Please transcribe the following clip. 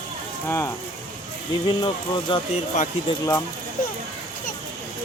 হ্যাঁ, বিভিন্ন প্রজাতির পাখি দেখলাম।